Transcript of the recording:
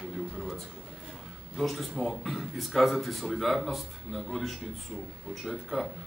Ovdje u Hrvatskoj. Došli smo iskazati solidarnost na godišnjicu početka.